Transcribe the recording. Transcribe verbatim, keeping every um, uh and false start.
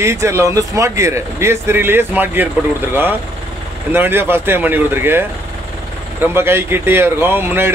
ஈச்சரில் வந்து smart gear, PS த்ரீலேயே smart gear போட்டு கொடுத்துருக்கோம். இந்த வண்டி தான் ஃபஸ்ட் டைம் பண்ணி கொடுத்துருக்கு. ரொம்ப கை கிட்டே இருக்கும். முன்னாடி.